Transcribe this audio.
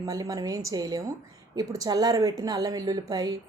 మళ్ళీ మనం ఏం చేయలేము. ఇప్పుడు చల్లారబెట్టిన అల్లం వెల్లుల్లిపాయ.